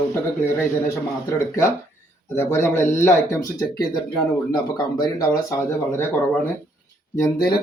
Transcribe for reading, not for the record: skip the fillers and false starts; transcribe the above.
ഡൗട്ടൊക്കെ clear ചെയ്തതിന് ശേഷം മാത്രം എടുക്കുക. അതേപോലെ നമ്മൾ എല്ലാ ഐറ്റംസും ചെക്ക് ചെയ്തിട്ടാണ് വിടുന്നത്. അപ്പോൾ കംപ്ലൈൻറ്റ് ഉണ്ടാവാൻ സാധ്യത വളരെ കുറവാണ്. ഇനി എന്തെങ്കിലും.